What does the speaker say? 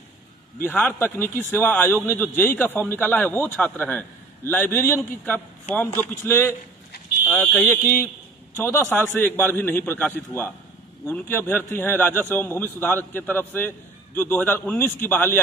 बिहार तकनीकी सेवा आयोग ने जो जेई का फॉर्म निकाला है वो छात्र हैं। लाइब्रेरियन का फॉर्म जो पिछले कहिए कि 14 साल से एक बार भी नहीं प्रकाशित हुआ, उनके अभ्यर्थी हैं। राजस्व एवं भूमि सुधार के तरफ से जो 2019 की बहाली।